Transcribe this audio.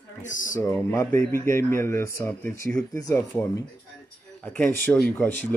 So my baby gave me a little something. She hooked this up for me. I can't show you because she